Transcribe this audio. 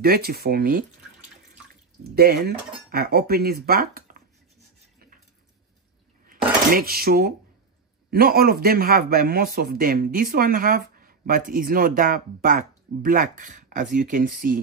Dirty for me. Then I open his back. Make sure not all of them have, but most of them. This one have, but it's not that black as you can see.